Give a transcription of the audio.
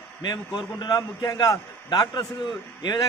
మేము కోరుకుంటున్నాం. ముఖ్యంగా డాక్టర్స్ ఏ విధంగా